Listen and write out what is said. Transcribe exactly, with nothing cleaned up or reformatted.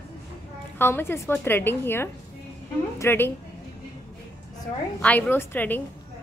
How much is for threading here? Mm-hmm. Threading? Sorry? Eyebrows threading.